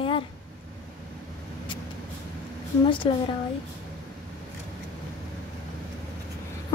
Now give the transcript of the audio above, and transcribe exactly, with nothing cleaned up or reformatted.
यार, मस्त लग रहा है भाई।